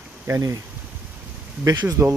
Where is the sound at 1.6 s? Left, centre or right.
Right.